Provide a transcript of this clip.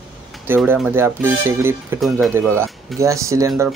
तेवढ्यामध्ये आपली शेगडी फिटून जाते बघा. Gas cylinder.